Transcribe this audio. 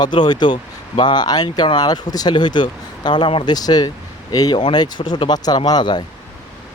ভদ্র হইতো বা আইন কানুন আরও শক্তিশালী হইতো, তাহলে আমার দেশে এই অনেক ছোটো ছোটো বাচ্চারা মারা যায়।